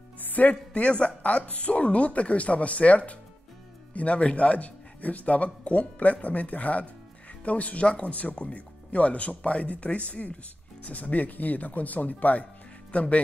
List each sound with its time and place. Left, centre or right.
0.2 s speech: left